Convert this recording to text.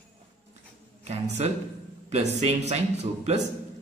Cancel, plus same sign, so plus.